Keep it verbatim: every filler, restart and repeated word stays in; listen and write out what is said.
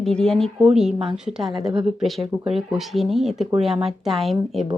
বিরিয়ানি করি, মাংসটা আলাদাভাবে প্রেশার কুকারে কষিয়ে নিই, এতে করে আমার টাইম এবং